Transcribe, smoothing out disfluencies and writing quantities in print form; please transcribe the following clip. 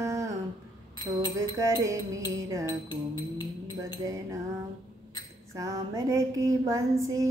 लोग करे मीरा को बदनाम। सांवरे की बंसी।